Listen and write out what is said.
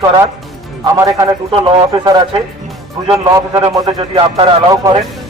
করার। আমার এখানে দুটো ল অফিসার আছে, দুজন ল অফিসারের মধ্যে যদি আপনারা অ্যালাউ করেন।